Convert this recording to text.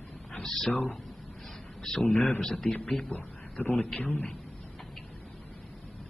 I'm so, so nervous that these people, they're going to kill me.